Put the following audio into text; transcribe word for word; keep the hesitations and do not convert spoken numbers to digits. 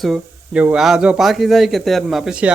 એવું આ જો પાકી જાય કે તેરમાં પછી.